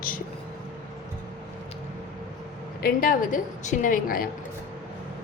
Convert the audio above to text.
ரெண்டாவது சின்ன வெங்காயம்.